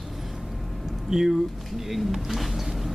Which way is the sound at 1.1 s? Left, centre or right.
Centre.